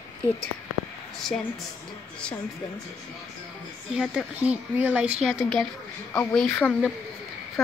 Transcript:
It sensed something. He realized he had to get away from the.